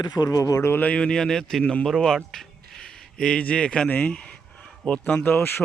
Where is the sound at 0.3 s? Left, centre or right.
Left.